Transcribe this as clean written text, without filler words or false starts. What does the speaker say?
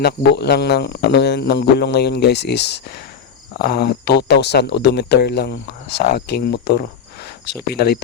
Tinakbo lang ng gulong na yun guys is 2,000 odometer lang sa aking motor. So pinalitan.